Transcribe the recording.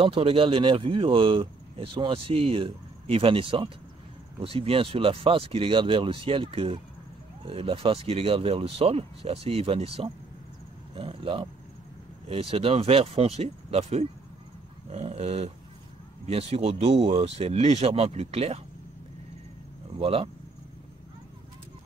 Quand on regarde les nervures, elles sont assez évanescentes, aussi bien sur la face qui regarde vers le ciel que la face qui regarde vers le sol. C'est assez évanescent, hein, là. Et c'est d'un vert foncé, la feuille. Hein, bien sûr, au dos, c'est légèrement plus clair. Voilà.